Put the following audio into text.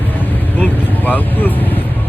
Spicy.